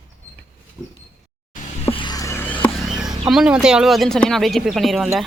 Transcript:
Amount மொத்தம் எவ்வளோ ஆகுதுன்னு சொன்னீங்கன்னா அப்படியே ஜிபே பண்ணிடுவோம்ல.